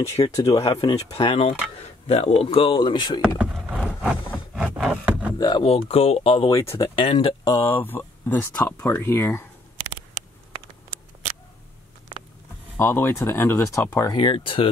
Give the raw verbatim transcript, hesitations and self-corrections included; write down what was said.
Here to do a half an inch panel that will go, let me show you, that will go all the way to the end of this top part here. All the way to the end of this top part here to